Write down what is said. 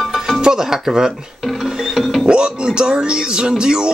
For the heck of it. What in tarnation do you